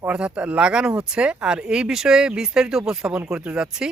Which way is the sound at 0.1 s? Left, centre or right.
Right.